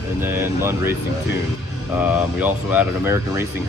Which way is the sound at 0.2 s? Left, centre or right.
Centre.